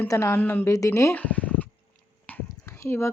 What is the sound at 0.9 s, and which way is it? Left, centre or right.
Speech, left.